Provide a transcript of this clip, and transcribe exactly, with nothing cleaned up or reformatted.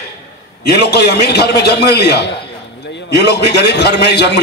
ये लोग कोई अमीर घर में जन्म नहीं लिया, ये लोग भी गरीब घर में ही जन्म।